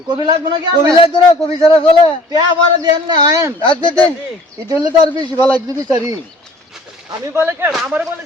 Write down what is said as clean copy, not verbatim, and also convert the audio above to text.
Copy লাগবে নাকি? কবি লাগতো না, কবি ছাড়া চলে। তে আবার দেন না আয়েন। আচ্ছা দিন, এটা হলে তো আর বেশি ভালো লাগবে বিচারি। আমি বলে কে আমার বলে।